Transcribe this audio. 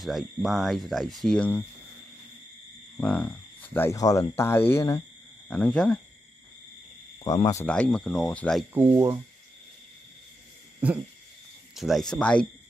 សណ្ដែកបាយ សណ្ដែកសៀង បាទ សណ្ដែកហឡន្តាវអីណា អាហ្នឹងចឹង។ គ្រាន់មកសណ្ដែកមកកណោ សណ្ដែកគួរ សណ្ដែកស្បែក។